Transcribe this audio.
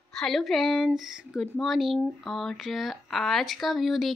Hello friends, good morning. और आज का व्यू।